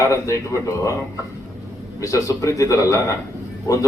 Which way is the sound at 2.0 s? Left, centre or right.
Left.